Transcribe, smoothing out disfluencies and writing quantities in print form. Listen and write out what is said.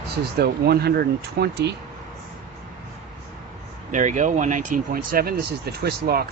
This is the 120. There we go, 119.7. This is the Twistlok